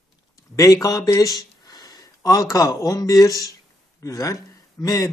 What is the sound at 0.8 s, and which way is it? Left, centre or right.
Speech, left.